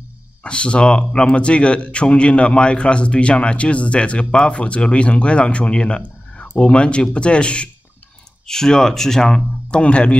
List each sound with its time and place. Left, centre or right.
0.4 s speech: left
9.7 s speech: left